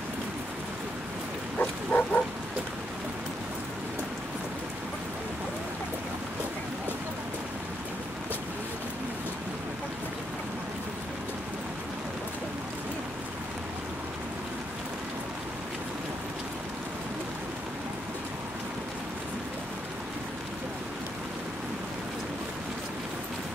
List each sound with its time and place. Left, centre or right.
1.6 s pig: left